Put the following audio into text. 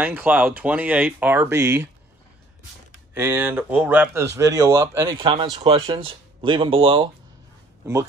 Cloud 28 RB. And we'll wrap this video up. Any comments, questions, leave them below. And we'll